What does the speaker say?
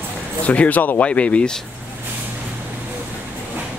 So here's all the white babies.